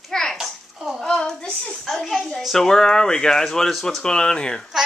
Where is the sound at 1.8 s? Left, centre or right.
Centre.